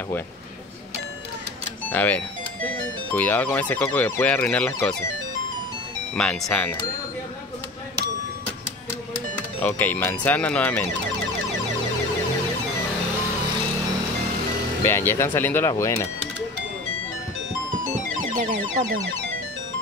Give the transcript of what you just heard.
Buenas. A ver, cuidado con ese coco que puede arruinar las cosas. Manzana. Ok, manzana nuevamente. Vean, ya están saliendo las buenas.